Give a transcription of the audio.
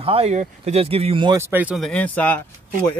Higher to just give you more space on the inside for whatever.